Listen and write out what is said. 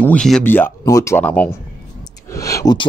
Wohia bi a na watu anamɔn. Wotu.